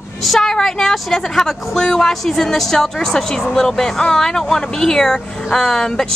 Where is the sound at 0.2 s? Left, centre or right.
Centre.